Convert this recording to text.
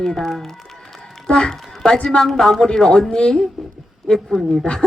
자, 마지막 마무리로 언니 예쁩니다.